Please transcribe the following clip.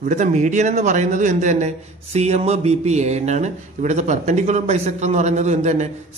ഇവിടുത്തെ മീഡിയൻ എന്ന് പറയുന്നത് എന്ത് തന്നെ? CM BP AN ആണ്. ഇവിടുത്തെ പെർപെൻഡിക്കുലർ ബൈസെക്ടർ എന്ന് പറയുന്നത് എന്ത് തന്നെ?